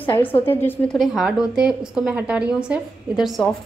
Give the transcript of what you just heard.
Sides होते हैं जिसमें थोड़े हार्ड होते हैं उसको मैं हटा रही हूँ सिर्फ, इधर सॉफ्ट।